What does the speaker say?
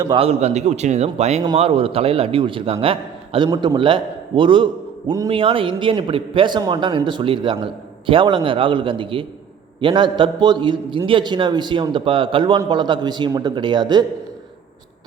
ராகுல் காந்திக்கு உச்சநீதிமன்றம் பயங்கரமாக ஒரு தலையில் அடி வச்சிருக்காங்க. அது மட்டும் இல்லை, ஒரு உண்மையான இந்தியன் இப்படி பேச மாட்டான் என்று சொல்லியிருக்காங்க. கேவலங்க ராகுல் காந்திக்கு. ஏன்னா தற்போது இந்தியா சீனா விஷயம், இந்த கல்வான் பள்ளத்தாக்கு விஷயம் மட்டும் கிடையாது.